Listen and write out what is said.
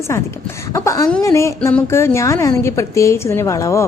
സാധിക്കും. അപ്പോൾ അങ്ങനെ നമുക്ക് ഞാനാണെങ്കിൽ പ്രത്യേകിച്ച് ഇതിന് വളമോ